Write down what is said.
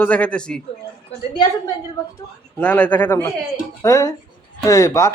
দেখাইতেছি। দিয়াছেন pencil box. না না, এটা খাইতাম না। এই ভাত।